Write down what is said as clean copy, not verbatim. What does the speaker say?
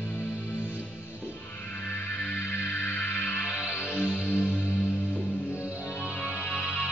(no speech)